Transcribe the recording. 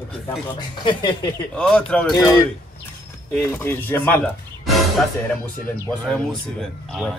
D'accord. Oh, Traoré, Traoré. Et j'ai mal. Ça, c'est Rainbow Seven. Boisson. Rainbow Seven. Ah, Ouais.